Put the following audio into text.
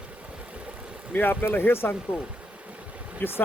मी आपल्याला हे सांगतो की.